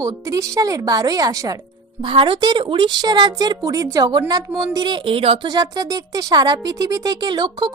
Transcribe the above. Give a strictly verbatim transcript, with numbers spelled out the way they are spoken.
সালের বারোই আষাঢ়। ভারতের উড়িষ্যা রাজ্যের পুরীর জগন্নাথ মন্দিরে এই রথযাত্রা দেখতে সারা পৃথিবী থেকে লক্ষ।